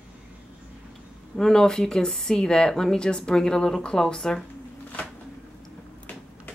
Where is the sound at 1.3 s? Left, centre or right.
Centre.